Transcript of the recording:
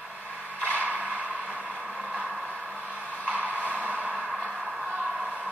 (no speech)